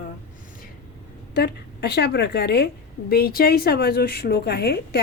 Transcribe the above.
तर अशा प्रकारे 42वा जो श्लोक आहे त्या.